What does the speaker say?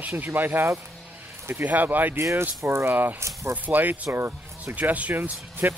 You might have. If you have ideas for flights or suggestions, tips.